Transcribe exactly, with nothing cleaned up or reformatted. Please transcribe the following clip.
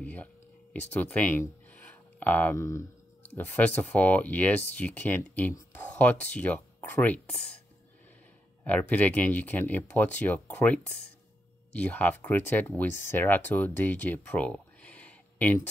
It's two things. Um, the first of all, yes, you can import your crate. I repeat again, you can import your crate you have created with Serato D J Pro into